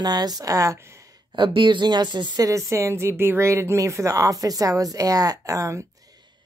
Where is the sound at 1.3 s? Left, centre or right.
Right.